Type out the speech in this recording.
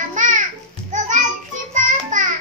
Mama, gagalit si Papa.